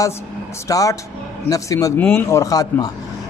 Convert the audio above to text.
Start, नफ्स मज़मून और ख़ात्मा।